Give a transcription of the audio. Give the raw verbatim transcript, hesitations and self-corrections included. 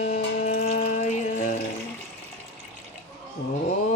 (no speech)